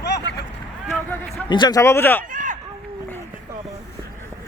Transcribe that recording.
민찬 잡아보자.